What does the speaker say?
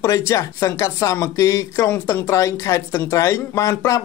ព្រៃចាស់ សង្កាត់សាមគ្គី ក្រុងស្ទឹងត្រែង ខេត្តស្ទឹងត្រែង បានប្រាប់